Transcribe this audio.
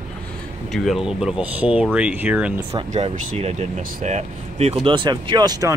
Do got a little bit of a hole right here in the front driver's seat. I did miss that. Vehicle does have just under